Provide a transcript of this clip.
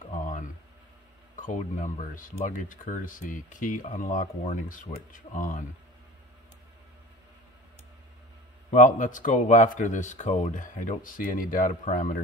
On. Code numbers, luggage courtesy, key unlock warning switch on. Well, let's go after this code. I don't see any data parameters.